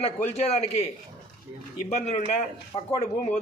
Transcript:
కొలిచేదానికి ఇబ్బందులున్నా పక్కోడి భూమి.